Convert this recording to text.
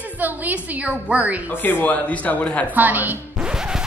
Is the least of your worries. Okay, well, at least I would have had fun. Honey.